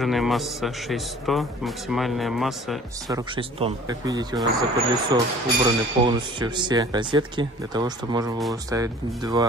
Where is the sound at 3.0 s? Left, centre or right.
Centre.